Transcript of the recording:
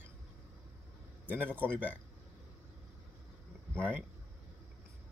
They never called me back. Right?